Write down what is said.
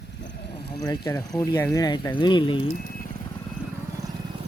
આપણે અત્યારે હોડિયા વીણા એટલે વીણી લઈએ.